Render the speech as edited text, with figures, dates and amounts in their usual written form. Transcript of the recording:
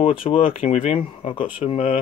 Forward to working with him. I've got some